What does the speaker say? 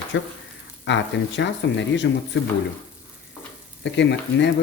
А тим часом наріжемо цибулю. Такими невеликими.